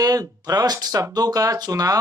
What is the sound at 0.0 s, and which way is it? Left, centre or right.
Speech, right.